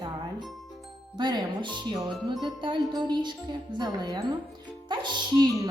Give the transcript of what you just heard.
Беремо ще одну деталь доріжки, зелену, та щільно.